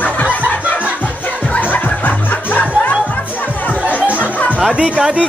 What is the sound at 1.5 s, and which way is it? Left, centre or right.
Music, left.